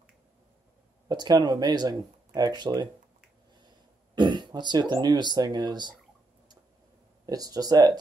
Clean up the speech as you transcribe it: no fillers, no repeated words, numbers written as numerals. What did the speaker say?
That's kind of amazing, actually. Let's see what the news thing is. It's just that.